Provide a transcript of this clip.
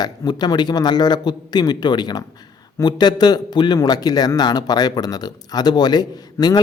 മുറ്റമടിക്കുമ്പോൾ നല്ലപോലെ കുത്തി മുറ്റമടിക്കണം. മുറ്റത്ത് പുല്ല് മുളയ്ക്കില്ല എന്നാണ് പറയപ്പെടുന്നത്. അതുപോലെ നിങ്ങൾ.